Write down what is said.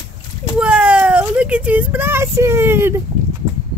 Whoa, look at you splashing!